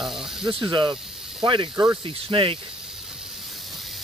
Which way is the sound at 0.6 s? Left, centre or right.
Centre.